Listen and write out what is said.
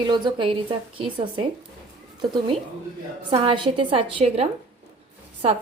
Kilo जो कैरीचा किस असेल तर तुम्ही 600 ते 700 ग्राम साखर.